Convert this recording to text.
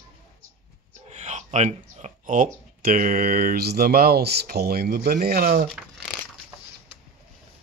And oh, there's the mouse pulling the banana.